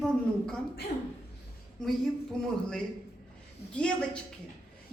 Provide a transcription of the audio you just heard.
Внукам моїм помогли. Дівчатки.